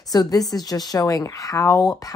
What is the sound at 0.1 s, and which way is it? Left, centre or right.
A woman's voice, left.